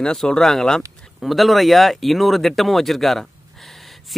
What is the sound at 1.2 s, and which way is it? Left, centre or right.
Speech, centre.